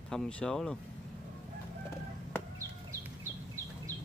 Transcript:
Thông số luôn.